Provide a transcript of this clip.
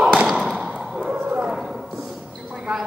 2 point guy.